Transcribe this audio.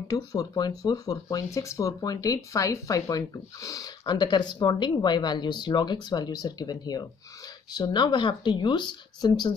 4.4, 4.6, 4.8, 5, 5.2, and the corresponding y values, log x values are given here. So now I have to use Simpson's